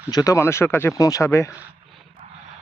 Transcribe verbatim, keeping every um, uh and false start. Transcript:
যত মানুষের কাছে পৌঁছাবে।